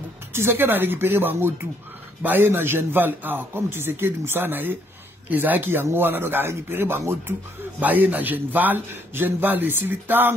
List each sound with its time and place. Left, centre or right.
0.3 s a man's voice: right